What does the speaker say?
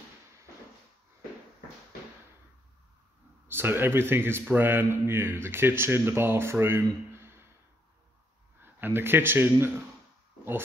So everything is brand new. The kitchen, the bathroom, and the kitchen off.